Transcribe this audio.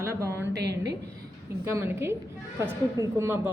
బాగుంటాయండి. ఇంకా మనకి పసుపు కుంకుమ.